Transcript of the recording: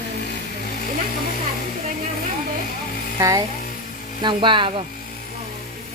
ອີນາງກໍມາໃສ່ ມັນຈະໄດ້ງາມໆເດ້. ໃຜ ນ້ອງບ່າບໍ່?